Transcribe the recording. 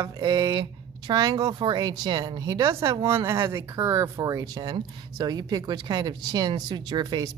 A triangle for a chin. He does have one that has a curve for a chin, so you pick which kind of chin suits your face.